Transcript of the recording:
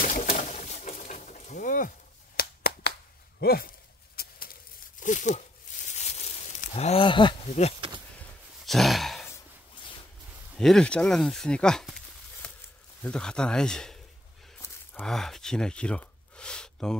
아, 이제. 자, 얘를 잘라놨으니까 얘도 갖다 놔야지. 아, 기네, 길어. 너무.